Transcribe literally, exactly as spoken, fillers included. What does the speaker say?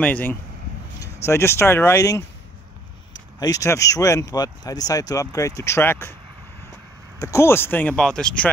Amazing. So I just started riding. I used to have Schwinn, but I decided to upgrade to Trek. The coolest thing about this Trek